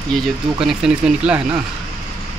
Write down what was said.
ये जो दो कनेक्शन इसमें निकला है ना,